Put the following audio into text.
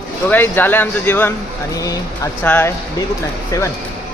तो काही झालं आहे आमचं जेवण आणि आजचा आहे डे कुठला आहे? 7.